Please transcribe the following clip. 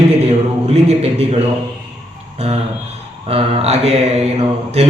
ದೇವರು, ಉರ್ಲಿಂಗಿ ಪೆದ್ದಿಗಳು, ಹಾಗೆ ಏನು.